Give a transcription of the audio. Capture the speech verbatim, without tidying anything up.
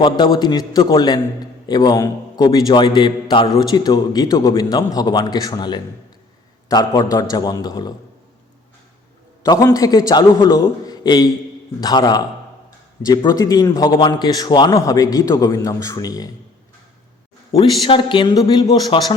পদ্মাবতী নৃত্য করলেন এবং কবি জয়দেব তার রচিত গীতগোবিন্দম ভগবানকে শোনালেন। তারপর দরজা বন্ধ হলো। তখন থেকে চালু হলো এই ধারা যে প্রতিদিন ভগবানকে শোয়ানো হবে গীতগোবিন্দম শুনিয়ে। উড়িষ্যার কেন্দুবিল্ব শ্মশান।